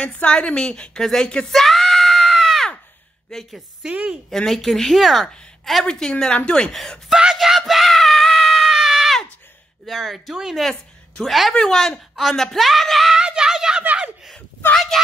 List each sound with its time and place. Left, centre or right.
0.0 s a woman's voice: left
1.0 s speech: centre
1.5 s a sound: centre
3.3 s speech: centre
3.8 s a woman's voice: right
4.3 s speech: centre
5.9 s a woman's voice: centre
7.1 s speech: centre
7.3 s screaming: centre
9.8 s speech: centre
11.5 s speech: centre
13.1 s a sound: centre